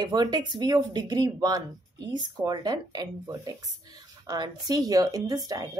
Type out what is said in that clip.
A vertex V of degree 1 is called an end vertex. And see here in this diagram,